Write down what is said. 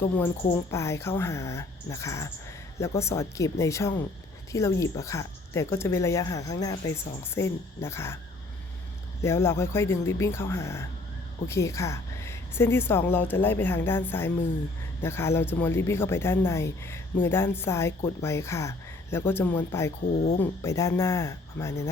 ก็ม้วนโค้งปลายเข้าหานะคะ แล้วก็สอดเก็บในช่องที่เราหยิบอะค่ะ แต่ก็จะเว้นระยะห่างข้างหน้าไป 2 เส้นนะคะ แล้วเราค่อยๆดึงริบบิ้นเข้าหา โอเคค่ะ เส้นที่ 2 เราจะไล่ไปทางด้านซ้ายมือนะคะ เราจะม้วนริบบิ้นเข้าไปด้านใน มือด้านซ้ายกดไว้ค่ะ แล้วก็จะม้วนปลายโค้งไปด้านหน้าประมาณนี้นะ